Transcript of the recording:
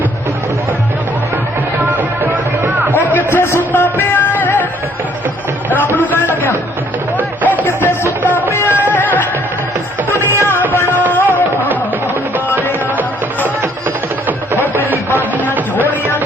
اوہ کتھے ستا پیا اے؟ رب نوں کہن لگیا، اوہ کتھے ستا پیا اے دنیا بناؤن والیا؟ اوہ غریباں دیاں جھولیاں۔